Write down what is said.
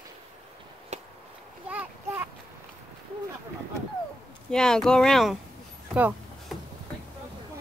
Yeah, go around. Go.